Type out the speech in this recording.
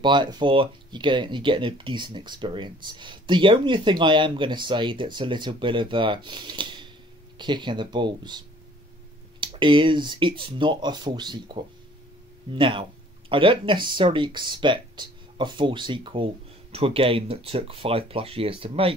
Buy it for, you're getting a decent experience. The only thing I am going to say that's a little bit of a kick in the balls is it's not a full sequel. Now, I don't necessarily expect a full sequel to a game that took 5+ years to make.